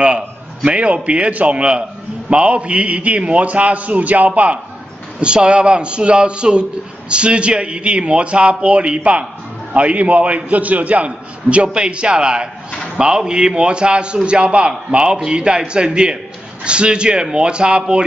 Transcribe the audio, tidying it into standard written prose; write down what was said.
了，没有别种了。毛皮一定摩擦塑胶棒，塑胶棒，湿卷一定摩擦玻璃棒，啊，一定摩擦玻璃，就只有这样子，你就背下来。毛皮摩擦塑胶棒，毛皮带正电，湿卷摩擦玻璃。